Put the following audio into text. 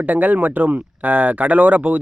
மாவட்டங்கள் மற்றும் கடலோர பகுதி.